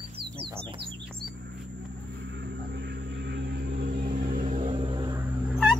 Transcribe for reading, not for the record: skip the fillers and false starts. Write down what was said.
Vem cá, vem.